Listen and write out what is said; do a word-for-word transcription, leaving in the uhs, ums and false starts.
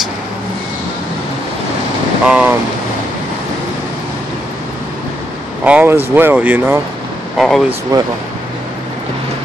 Um, all is well, you know? All is well.